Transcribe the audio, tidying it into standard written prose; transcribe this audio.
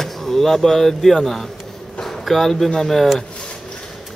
Labą dieną. Kalbiname.